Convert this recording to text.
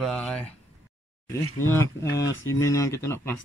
Bye. Okay, ni simen yang kita nak plaster.